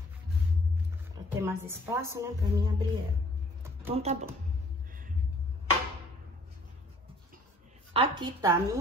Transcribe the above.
Pra ter mais espaço, né, pra mim abrir ela. Então, tá bom. Aqui tá a minha.